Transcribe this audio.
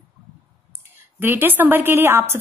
Greatest number के लिए आप सब।